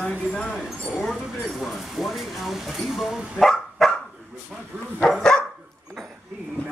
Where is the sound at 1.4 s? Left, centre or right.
Centre.